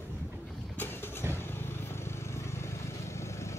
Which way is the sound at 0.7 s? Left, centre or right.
Left.